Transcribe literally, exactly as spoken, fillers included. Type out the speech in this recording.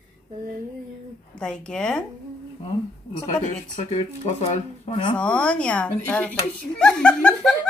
Der igen. Sånn. Og så trekker ut, trekker ut gaffel. Sånn, ja. Sånn, ja. Men ikke, ikke Perfekt.